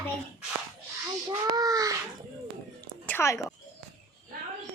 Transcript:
Tiger. Tiger.